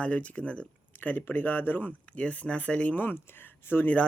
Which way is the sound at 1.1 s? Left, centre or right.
Left.